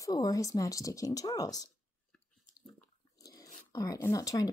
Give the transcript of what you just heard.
For His Majesty King Charles. All right, I'm not trying to